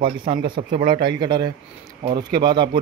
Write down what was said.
पाकिस्तान का सबसे बड़ा टाइल कटर है। और उसके बाद आपको।